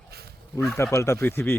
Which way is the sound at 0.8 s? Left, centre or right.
Left.